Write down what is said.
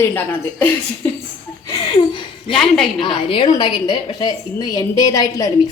ഉണ്ടാക്കണത്. ഞാൻ ഉണ്ടാക്കിയിട്ടുണ്ട്. രേണു ഉണ്ടാക്കിയിട്ടുണ്ട്. പക്ഷെ ഇന്ന് എന്റേതായിട്ടുള്ള ഒരു മിക്സ്.